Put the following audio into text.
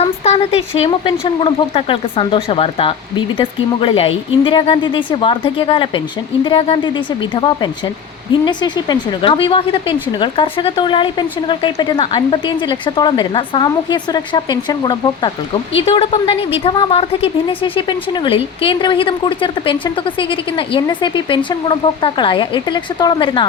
സംസ്ഥാനത്തെ ക്ഷേമ പെൻഷൻ ഗുണഭോക്താക്കൾക്ക് സന്തോഷ വാർത്ത. വിവിധ സ്കീമുകളിലായി ഇന്ദിരാഗാന്ധി ദേശീയ വാർദ്ധക്യകാല പെൻഷൻ, ഇന്ദിരാഗാന്ധി ദേശീയ വിധവാ പെൻഷൻ, ഭിന്നശേഷി പെൻഷനുകൾ, അവിവാഹിത പെൻഷനുകൾ, കർഷക തൊഴിലാളി പെൻഷനുകൾ കൈപ്പറ്റുന്ന 55 ലക്ഷത്തോളം വരുന്ന സാമൂഹ്യ സുരക്ഷാ പെൻഷൻ ഗുണഭോക്താക്കൾക്കും ഇതോടൊപ്പം തന്നെ വിധവാ വാർദ്ധക്യ ഭിന്നശേഷി പെൻഷനുകളിൽ കേന്ദ്രവിഹിതം കൂടിച്ചേർത്ത് പെൻഷൻ തുക സ്വീകരിക്കുന്ന NSAP pension ഗുണഭോക്താക്കളായ 8 ലക്ഷത്തോളം വരുന്ന